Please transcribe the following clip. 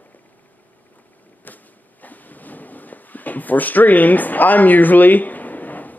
For streams, I'm usually